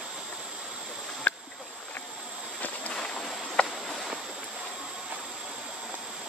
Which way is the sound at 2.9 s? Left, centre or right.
Centre.